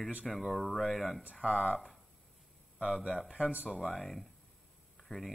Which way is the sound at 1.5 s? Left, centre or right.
Left.